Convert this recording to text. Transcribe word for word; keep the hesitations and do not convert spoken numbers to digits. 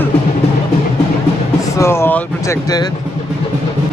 So all protected.